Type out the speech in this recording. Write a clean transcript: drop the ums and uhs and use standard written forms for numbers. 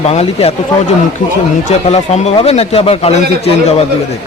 বাঙালিকে এত সহজে মুছে ফেলা সম্ভব হবে, নাকি আবার কারেন্সি চেঞ্জ হওয়ার দিকে?